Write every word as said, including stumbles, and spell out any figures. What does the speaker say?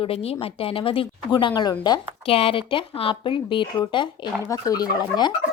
തുടങ്ങി മറ്റനവധി ഗുണങ്ങളുണ്ട്. Carrot, apple, beetroot എന്നിവ തൊലി കളഞ്ഞ്.